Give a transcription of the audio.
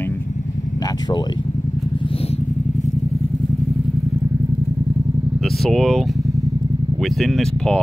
Naturally. The soil within this